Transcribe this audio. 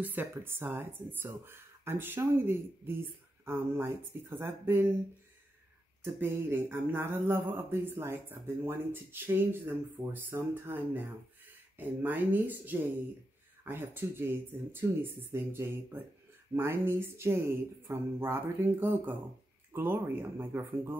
Separate sides. And so I'm showing you these lights because I've been debating. I'm not a lover of these lights. I've been wanting to change them for some time now. And my niece Jade, I have two Jades and two nieces named Jade, but my niece Jade from Robert and Gogo, Gloria, my girlfriend Gloria.